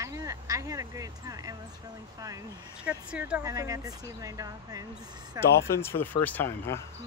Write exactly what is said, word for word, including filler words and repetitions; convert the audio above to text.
I had, I had a great time. It was really fun. She got to see her dolphins. And I got to see my dolphins. So. Dolphins for the first time, huh?